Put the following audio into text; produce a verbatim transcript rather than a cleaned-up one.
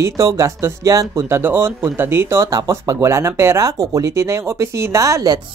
Dito, gastos dyan, punta doon, punta dito, tapos pag wala ng pera, kukulitin na yung opisina. Let's